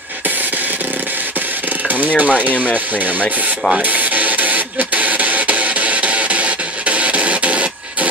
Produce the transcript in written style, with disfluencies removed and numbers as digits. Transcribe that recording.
Come near my EMF meter, make it spike.